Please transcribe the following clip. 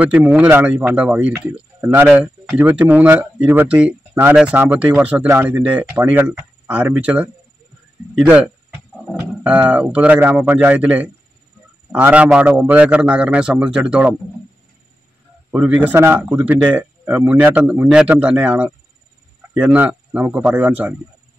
23-ലാണ് ഈ ഫണ്ട് വകയിരുത്തിയത്. എന്നാൽ 23-24 സാമ്പത്തിക വർഷത്തിലാണ് ഇതിന്റെ പണികൾ ആരംഭിച്ചത്. ഇത് ഉപ്പുതറ ഗ്രാമപഞ്ചായത്തിലെ 6-ാം വാർഡ് 9 ഏക്കർ നഗറിനെ സംബന്ധിച്ചിടത്തോളം ഒരു വികസന കുതിപ്പിന്റെ മുന്നേറ്റം തന്നെയാണ് എന്ന് നമുക്ക് പറയുവാൻ സാധിക്കും.